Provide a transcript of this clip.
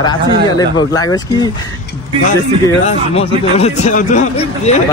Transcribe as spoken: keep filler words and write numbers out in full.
राति यिनीहरूलाई भोक लागोस् कि जेसुकै होस्।